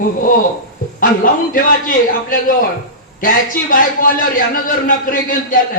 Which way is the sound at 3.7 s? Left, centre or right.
Left.